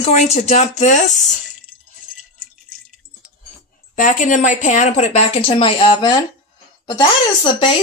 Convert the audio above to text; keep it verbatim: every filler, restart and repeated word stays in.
I'm going to dump this back into my pan and put it back into my oven. But that is the base.